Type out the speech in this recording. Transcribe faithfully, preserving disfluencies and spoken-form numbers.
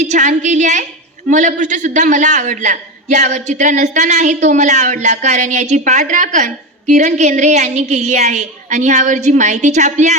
छान केली आहे. मलपृष्ठ सुद्धा मला आवडला. यावर चित्र नसतानाही तो मला आवडला, कारण याची पाठराखण किरण केंद्रे यांनी केली आहे आणि ह्यावर जी माहिती छापली आहे.